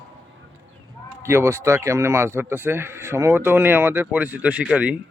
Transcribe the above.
কি অবস্থা, কেমনে মাছ ধরতেছে। সম্ভবত উনি আমাদের পরিচিত শিকারী।